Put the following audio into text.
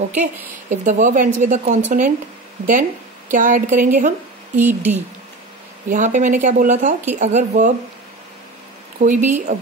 Okay, if the verb ends with a consonant then क्या add करेंगे हम? ED। यहाँ पे मैंने क्या बोला था कि अगर वर्ब कोई भी